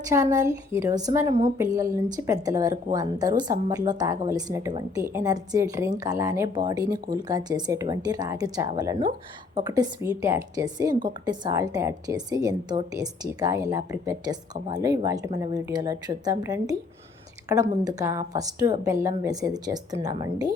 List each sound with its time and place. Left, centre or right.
0.1 s a woman's voice: centre